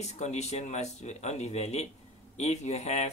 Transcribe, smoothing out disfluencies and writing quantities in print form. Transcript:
This condition must only valid if you have